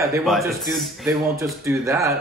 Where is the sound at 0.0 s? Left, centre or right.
Centre.